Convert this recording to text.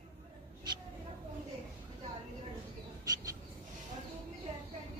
मेरा फोन दे, मैं जा रही हूँ जरा ड्यूटी के। और तू अपनी ड्रेस पहन।